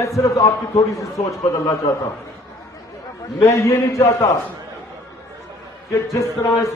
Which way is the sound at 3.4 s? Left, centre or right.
Left.